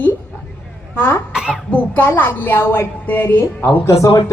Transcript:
हा, भुका लागल्या वाटत रे. अहो, कसं वाटतं?